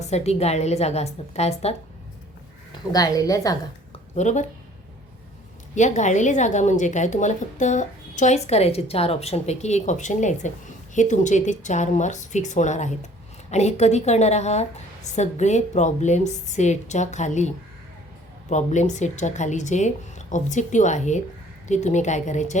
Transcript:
साठी गाळलेल्या जागा असतात. काय असतात? गाळलेल्या जागा, बरोबर. या गाळलेल्या जागा म्हणजे काय? तुम्हाला फक्त चॉईस करायचे, चार ऑप्शनपैकी एक ऑप्शन लिहायचं आहे. हे तुमच्या इथे 4 मार्क्स फिक्स होणार आहेत. आणि हे कधी करणार आहात? सगळे प्रॉब्लेम सेटच्या खाली जे ऑब्जेक्टिव्ह आहेत ते तुम्ही काय करायचे?